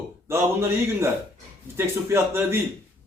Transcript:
Daha bunlar iyi günler. Bir tek su fiyatları değil.